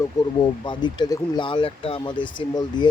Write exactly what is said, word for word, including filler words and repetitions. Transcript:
করব। বাঁদিকটা দেখুন লাল একটা আমাদের সিম্বল দিয়ে।